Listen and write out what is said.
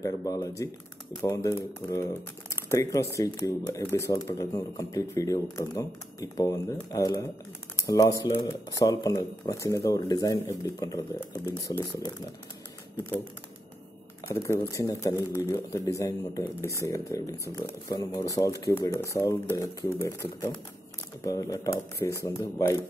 பேர் பாலாஜி. இப்போ வந்து ஒரு 3x3 cube எப்படி சால்வ் பண்ணுறதுன்னு ஒரு கம்ப்ளீட் வீடியோ விட்டுருந்தோம். இப்போ வந்து அதில் லாஸ்ட்டில் சால்வ் பண்ணதுக்கப்புறம் சின்னதாக ஒரு டிசைன் எப்படி பண்ணுறது அப்படின்னு சொல்லியிருந்தேன். இப்போது அதுக்கு ஒரு சின்ன தனி வீடியோ, அந்த டிசைன் மட்டும் எப்படி செய்கிறது அப்படின்னு சொல்லிட்டு. இப்போ நம்ம ஒரு சால்வ்டு கியூப் எடுத்துக்கிட்டோம். இப்போ அதில் டாப் ஃபேஸ் வந்து ஒயிட்.